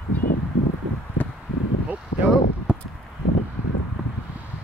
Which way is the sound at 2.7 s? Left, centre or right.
Centre.